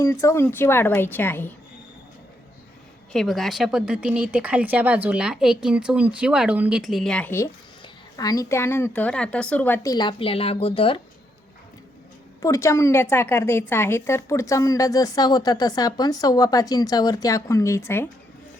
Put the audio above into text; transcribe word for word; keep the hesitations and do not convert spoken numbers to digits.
Inch उंची वाढवायची आहे. हे बघा, अशा पद्धतीने इथे खालच्या बाजूला एक इंच उंची वाढवून घेतलेली आहे. आणि त्यानंतर आता सुरुवातीला आपल्याला अगोदर पुढच्या मुंड्याचा आकार द्यायचा आहे. तर पुढचा मुंडा जसा होता तसा आपण सव्वा पाच इंचावरती आखून घ्यायचा आहे.